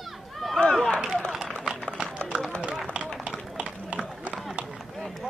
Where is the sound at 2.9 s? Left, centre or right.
Right.